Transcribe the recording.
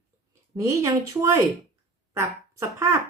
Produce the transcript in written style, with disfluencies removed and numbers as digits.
นี้ยังช่วยปรับสภาพ